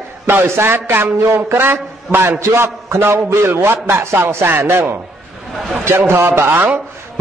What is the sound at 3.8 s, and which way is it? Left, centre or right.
A man's voice, right.